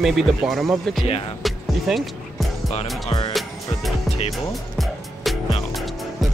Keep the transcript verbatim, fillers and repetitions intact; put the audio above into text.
Maybe the bottom of the tree? Yeah. You think? Bottom or for the table? No.